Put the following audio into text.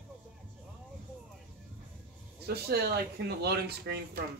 Especially like in the loading screen from.